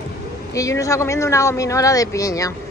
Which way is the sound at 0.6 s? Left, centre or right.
Centre.